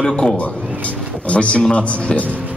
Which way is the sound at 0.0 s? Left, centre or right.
Left.